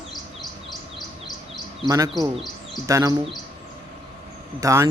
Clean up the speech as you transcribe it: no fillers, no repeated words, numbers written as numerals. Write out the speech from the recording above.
మనకు ధనము, ధాన్యం.